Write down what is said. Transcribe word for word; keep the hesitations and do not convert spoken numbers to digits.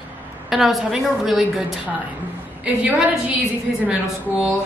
And I was having a really good time. If you had a G-Eazy phase in middle school,